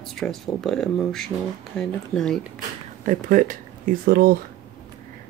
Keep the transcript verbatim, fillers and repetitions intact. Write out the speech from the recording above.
Stressful but emotional kind of night. I put these little